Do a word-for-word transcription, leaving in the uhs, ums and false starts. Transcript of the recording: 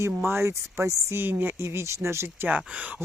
Мають спасіння і вічне життя.